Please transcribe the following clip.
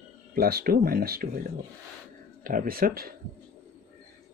Plus two minus two হৈ যাব। তাৰপিছত।